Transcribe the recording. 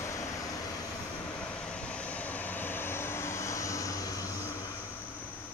(no speech)